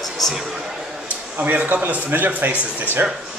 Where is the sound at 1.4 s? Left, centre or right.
Right.